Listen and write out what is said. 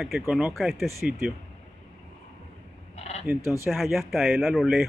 Que conozca este sitio. Y entonces allá está él a lo lejos.